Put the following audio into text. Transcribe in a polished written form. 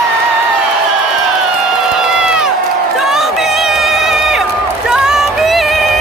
Toby! Toby!